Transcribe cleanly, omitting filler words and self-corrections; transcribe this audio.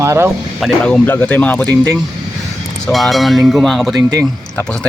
Araw, panibagong vlog ito yung mga kabutingting. So araw ng linggo mga kabutingting. Tapos na tayo.